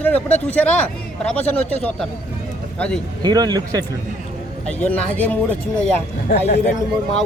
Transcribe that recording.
ఎప్పుడో చూసారా? ప్రభాస్ అన్న వచ్చే చూస్తారు అది. హీరోయిన్ లుక్స్ ఎట్లుంది? అయ్యో, నాకే మూడు వచ్చింది అయ్యా. ఆ హీరోయిన్ మా.